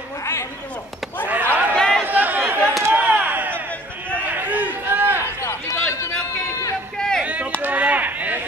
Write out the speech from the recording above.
いいぞ、低めオッケー、低めオッケー。